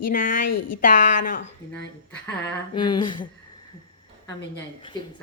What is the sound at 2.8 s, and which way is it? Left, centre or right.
Speech, centre.